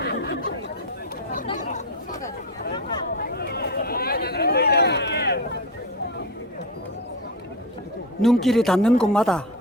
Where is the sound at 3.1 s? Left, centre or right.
Left.